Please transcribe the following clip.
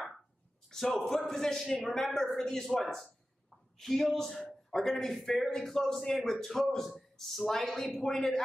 So foot positioning, remember for these ones, heels are going to be fairly close in with toes slightly pointed.